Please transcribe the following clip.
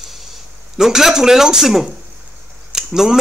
Donc là, pour les lampes, c'est bon. Donc.